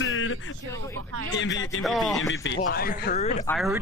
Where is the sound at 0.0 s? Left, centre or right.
Left.